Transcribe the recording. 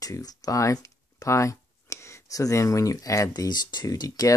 25 pi. So then when you add these two together,